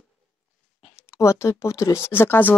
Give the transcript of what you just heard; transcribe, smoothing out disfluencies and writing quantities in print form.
От, повторюсь, заказувала.